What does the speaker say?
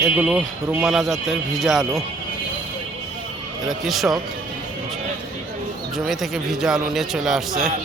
এগুলো রুমানা জাতের ভিজা আলু। এরা কৃষক জমি থেকে ভিজা আলু নিয়ে চলে আসছে।